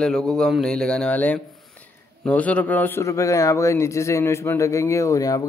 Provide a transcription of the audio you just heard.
लोगों को हम नहीं लगाने वाले हैं। 900 रुपये, 900 रुपये का यहाँ पर नीचे से इन्वेस्टमेंट रखेंगे और यहाँ पर।